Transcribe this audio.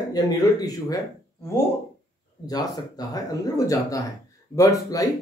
या neural tissue है वो जा सकता है अंदर, वो जाता है, ब्लड सप्लाई।